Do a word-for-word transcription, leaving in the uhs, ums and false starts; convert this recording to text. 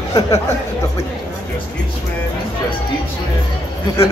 Just keep swimming, just keep swimming.